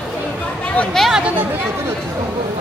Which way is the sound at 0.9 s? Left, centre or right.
Centre.